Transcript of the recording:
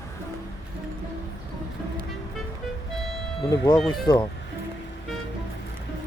너네 뭐 하고 있어?